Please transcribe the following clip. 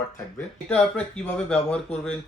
থাকবে। এটা আপনারা কিভাবে ব্যবহার করবেন,